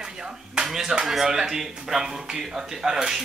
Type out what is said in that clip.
Neviděla. Mě zaujaly ty bramburky a ty arašídy.